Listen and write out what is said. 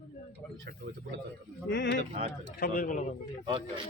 সব বলা যাবে। ওকে।